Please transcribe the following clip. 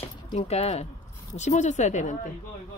그러니까 심어줬어야 되는데.